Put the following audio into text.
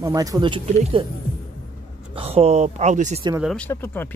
Mana magnitofonni o'chirib turaylikda. Xo'p, audio sistemalar ham ishlab turibdi.